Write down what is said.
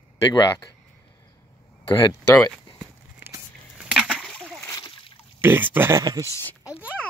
Big rock. Go ahead, throw it. Big splash. Again.